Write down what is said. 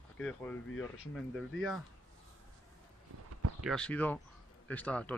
Aquí dejo el vídeo resumen del día, que ha sido esta.